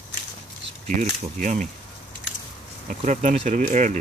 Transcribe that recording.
It's beautiful, yummy. I could have done it a little bit earlier.